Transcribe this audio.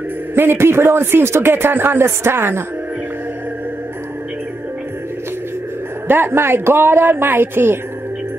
Many people don't seem to get and understand that my God Almighty.